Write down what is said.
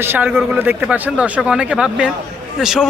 ষাঁড় গরুগুলো দেখতে পাচ্ছেন দর্শক, অনেকে ভাববেন যে সবুজ।